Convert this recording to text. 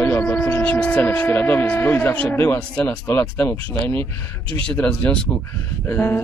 Aby otworzyliśmy scenę w Świeradowie Zdrój. Zawsze była scena, 100 lat temu przynajmniej. Oczywiście teraz w związku